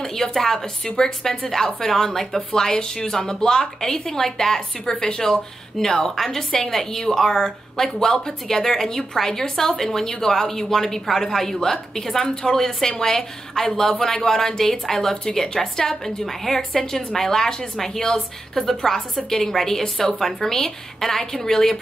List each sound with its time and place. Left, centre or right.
0.0 s speech: centre